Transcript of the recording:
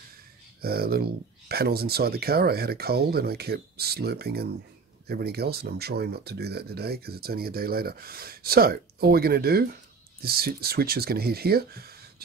little panels inside the car. I had a cold and I kept slurping and everything else, and I'm trying not to do that today because it's only a day later. So all we're going to do, this switch is going to hit here.